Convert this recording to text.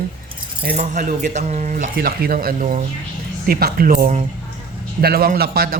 Ayun mga kalugit, ang laki-laki ng ano, tipaklong. Dalawang lapad ang